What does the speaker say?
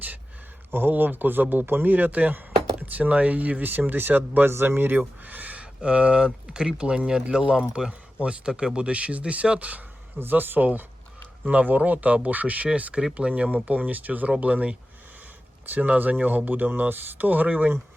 Головку забув поміряти. Ціна її 80 без замірів. Кріплення для лампи ось таке буде 60. Засов на ворота або ще з кріпленнями повністю зроблений. Ціна за нього буде в нас 100 гривень.